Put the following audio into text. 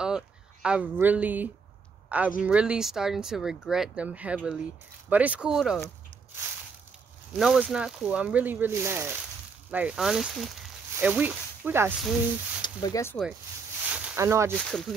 Up. I'm really starting to regret them heavily. But it's cool though. No, it's not cool. I'm really, really mad. Like, honestly. And we got swings. But guess what? I know I just completely